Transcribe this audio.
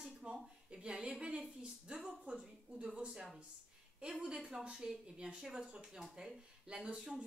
Eh bien, les bénéfices de vos produits ou de vos services. Et vous déclenchez, eh bien, chez votre clientèle la notion du